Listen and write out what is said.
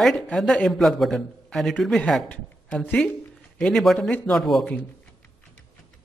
And the M plus button, and it will be hacked. And see, any button is not working.